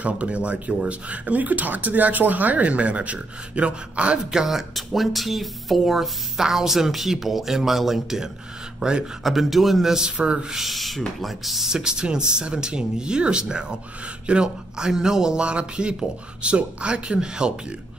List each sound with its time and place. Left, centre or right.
0.0 s speech: right
4.3 s speech: centre
8.7 s speech: centre
9.2 s speech: centre
10.0 s speech: right
10.5 s speech: centre